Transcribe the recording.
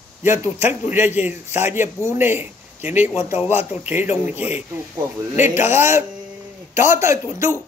Yog tus txheeb tus ze ces xa nyiaj pub nej, ces nej ua tau vaj tau tsev zoo ces nej rov qab rov tawm tuam ntuj.